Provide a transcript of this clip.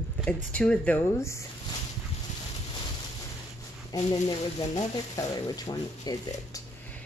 It's two of those. And then there was another color. Which one is it?